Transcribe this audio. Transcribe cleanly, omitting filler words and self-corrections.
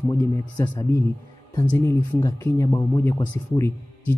1970 Tanzania ilifunga Kenya bao 1-0.